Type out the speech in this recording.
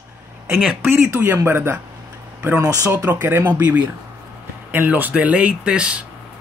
en espíritu y en verdad. Pero nosotros queremos vivir en los deleites.